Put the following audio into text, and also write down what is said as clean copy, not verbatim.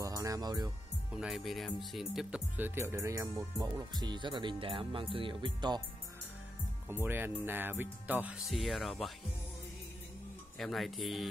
Hoàng Nam Audio. Hôm nay bên em xin tiếp tục giới thiệu đến anh em một mẫu lọc xì rất là đình đám mang thương hiệu Victor, có model là Victor CR7. Em này thì